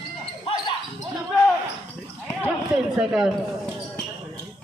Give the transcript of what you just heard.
15 seconds.